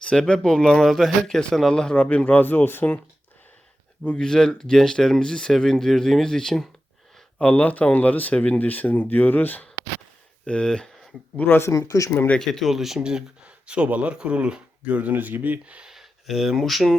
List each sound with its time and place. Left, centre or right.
0.0 s speech: centre
1.7 s a man's voice: centre; by 2.8 s left
4.2 s speech: centre
7.4 s speech: left
10.4 s speech: centre
11.4 s speech: left
11.7 s speech: left
12.4 s speech: centre
12.7 s speech: centre; by 15.8 s right
15.8 s a sound: centre
16.6 s speech: centre